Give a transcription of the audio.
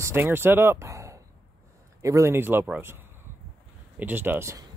Stinger setup, it really needs LoPros. It just does.